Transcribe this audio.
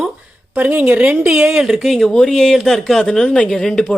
பாருங்கள், இங்கே 2 ஏஎல் இருக்குது, இங்கே ஒரு ஏஎல் தான் இருக்குது. அதனால நான் இங்கே 2 போடுறேன்.